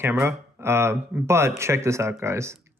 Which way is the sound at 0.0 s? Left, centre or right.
Right.